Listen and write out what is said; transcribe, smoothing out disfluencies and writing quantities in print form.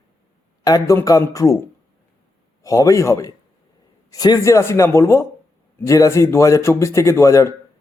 একদম come true হবেই হবে। শেষ যে রাশির নাম বলবো, যে রাশি 2024 থেকে 2000।